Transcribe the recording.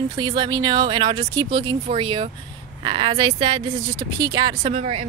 Please let me know and I'll just keep looking for you. As I said, this is just a peek at some of our